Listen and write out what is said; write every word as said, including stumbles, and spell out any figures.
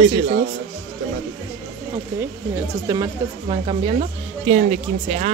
Sí, sí, las temáticas. Ok, miren, sus temáticas van cambiando. Tienen de quince.